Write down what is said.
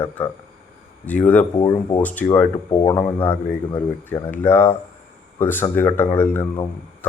ജീവിതം എപ്പോഴും പോസിറ്റീവായിട്ട് പോകണമെന്ന് ആഗ്രഹിക്കുന്ന ഒരു വ്യക്തിയാണ്. എല്ലാ പ്രതിസന്ധി ഘട്ടങ്ങളിൽ നിന്നും.